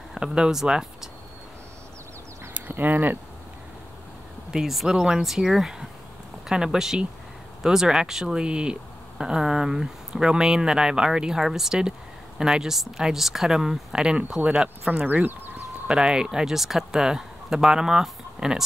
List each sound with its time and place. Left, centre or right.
0.1 s speech: centre
2.5 s speech: right
4.5 s speech: centre
15.0 s speech: right
15.9 s speech: centre